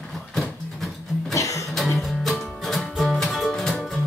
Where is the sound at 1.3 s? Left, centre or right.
Left.